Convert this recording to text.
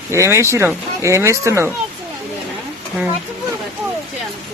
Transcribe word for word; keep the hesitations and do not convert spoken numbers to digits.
ఏమేసినావు? ఏమేస్తున్నావు? ఉమ్.